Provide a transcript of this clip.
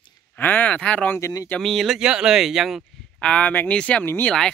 ธาตุรองจะมีเยอะเลยอย่าง แมกนีเซียมนี่มีหลาย